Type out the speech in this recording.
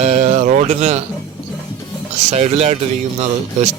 റോഡിന് സൈഡിലായിട്ടിരിക്കുന്നത് ബസ്.